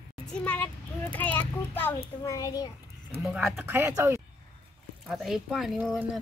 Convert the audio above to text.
आजी, मला गुळ खायला खूप आवडतो, मला दे. मग आता खायचा होईल. आता हे पाणी.